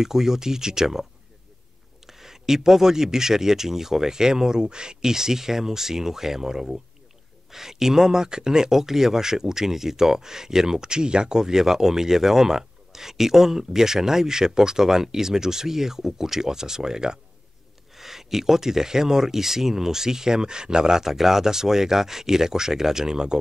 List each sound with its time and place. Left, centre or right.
0.0 s speech: centre
2.0 s speech: centre
17.9 s speech: centre
21.0 s speech: centre